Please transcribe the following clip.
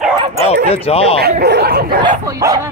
Oh, good job. You're such an asshole, you know that?